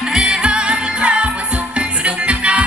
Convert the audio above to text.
เฮฮาคราวสุขสนุกนักหนา